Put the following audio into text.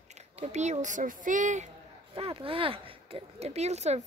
The Beatles are very Baba. The Beatles are.